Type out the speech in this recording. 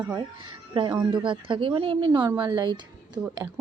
হয়, প্রায় অন্ধকার থাকে, মানে এমনি নর্মাল লাইট। তো এখন।